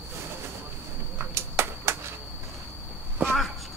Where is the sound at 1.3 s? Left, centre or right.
Right.